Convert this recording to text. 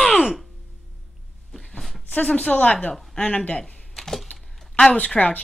Says I'm still alive, though, and I'm dead. I was crouching.